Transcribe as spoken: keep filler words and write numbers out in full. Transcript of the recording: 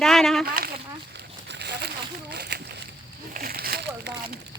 ได้นะคะ มาเก็บมา เราไปถามผู้รู้ ผู้เบิกบาน